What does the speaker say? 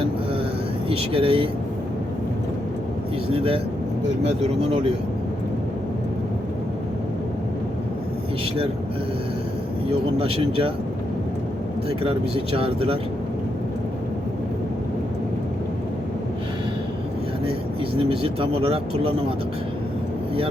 İş gereği izni de bölme durumun oluyor. İşler yoğunlaşınca tekrar bizi çağırdılar. Yani iznimizi tam olarak kullanamadık.